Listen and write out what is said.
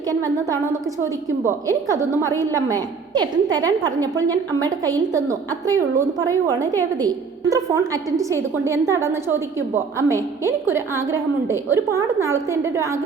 വന്നതാണോ എന്നൊക്കെ ചോദിക്കുമ്പോൾ എനിക്കതൊന്നും അറിയില്ലമ്മേ, ഏട്ടൻ തരാൻ പറഞ്ഞപ്പോൾ ഞാൻ അമ്മയുടെ കയ്യിൽ തന്നു, അത്രയേ ഉള്ളൂ എന്ന് പറയുവാണ് രേവതി. ചന്ദ്ര ഫോൺ അറ്റൻഡ് ചെയ്തുകൊണ്ട് എന്താണെന്ന് ചോദിക്കുമ്പോൾ അമ്മേ എനിക്കൊരു ആഗ്രഹമുണ്ട്, ഒരുപാട് നാളത്തെ എന്റെ ഒരു ആഗ്രഹം.